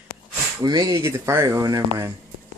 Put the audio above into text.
We may need to get the fire. Oh, never mind.